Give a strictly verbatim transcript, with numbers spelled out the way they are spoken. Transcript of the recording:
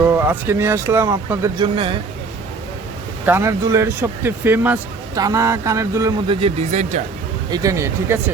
তো আজকে নিয়ে আসলাম আপনাদের জন্য কানের দুলের সবচেয়ে ফেমাস টানা কানের দুলের মধ্যে যে ডিজাইনটা, এটা নিয়ে, ঠিক আছে।